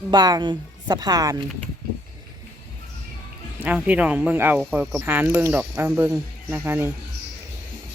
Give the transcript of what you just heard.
บางสะพาน เอาพี่น้องเบิ่งเอาคอยกับหานเบิ่งดอกเอาเบิ่งนะคะนี่